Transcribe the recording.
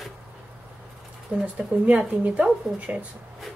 У нас такой мятый металл получается.